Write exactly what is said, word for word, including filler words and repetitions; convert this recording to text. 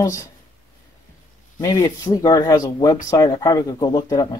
Maybe if Fleetguard has a website, I probably could go look that up.